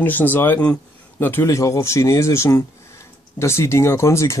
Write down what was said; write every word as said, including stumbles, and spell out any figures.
Seiten, natürlich auch auf chinesischen, dass die Dinger konsequent